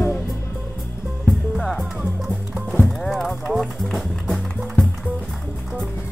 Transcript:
Yeah, that was awesome.